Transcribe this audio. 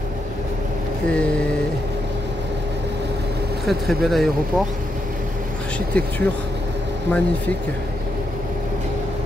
Et très très bel aéroport, architecture magnifique.